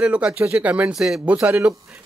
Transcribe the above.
लोग अच्छे अच्छे कमेंट्स है, बहुत सारे लोग।